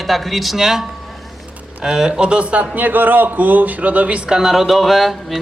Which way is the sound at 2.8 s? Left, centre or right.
Right.